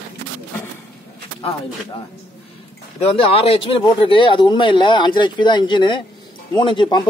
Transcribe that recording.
இருக்குதா? இது வந்து 6 HP போட்டிருக்கு, அது உண்மை இல்லை. 5.5 HP தான் engine. 3 inch pump.